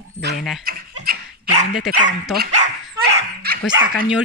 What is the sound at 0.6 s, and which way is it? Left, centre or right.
Dog, right.